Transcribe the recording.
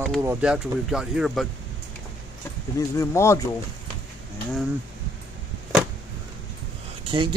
That little adapter we've got here, but it needs a new module, and can't get.